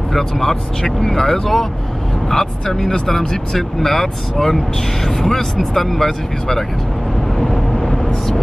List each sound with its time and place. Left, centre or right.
0.1 s speech: centre
3.5 s speech: centre
7.3 s vehicle: centre